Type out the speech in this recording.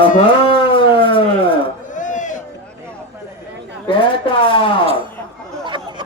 ఆహా. కేక.